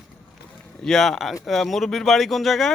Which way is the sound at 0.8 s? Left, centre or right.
Centre.